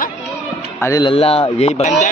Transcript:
अरे लल्ला यही।